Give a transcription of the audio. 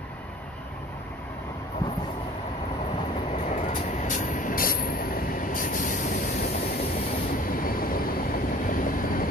(no speech)